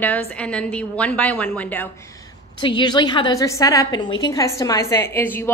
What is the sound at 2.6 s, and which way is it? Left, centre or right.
Speech, centre.